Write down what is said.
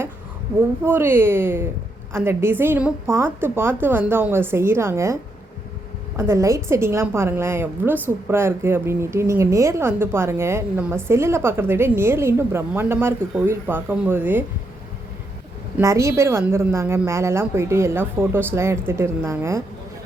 ஒவ்வொரு அந்த டிசைனுமும் பார்த்து பார்த்து வந்து அவங்க செய்கிறாங்க. அந்த லைட் செட்டிங்லாம் பாருங்களேன், எவ்வளோ சூப்பராக இருக்குது அப்படின்ட்டு. நீங்கள் நேரில் வந்து பாருங்கள். நம்ம செல்லில் பார்க்குறத விட நேரில் இன்னும் பிரம்மாண்டமாக இருக்குது கோவில் பார்க்கும்போது. நிறைய பேர் வந்திருந்தாங்க. மேலெல்லாம் போயிட்டு எல்லாம் ஃபோட்டோஸ்லாம் எடுத்துகிட்டு இருந்தாங்க.